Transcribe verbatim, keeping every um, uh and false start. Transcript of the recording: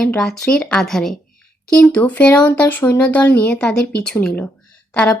রাত্রির আধারে। কিন্তু ফেরাউন তার সৈন্যদল নিয়ে তাদের পিছু নিল। তারা।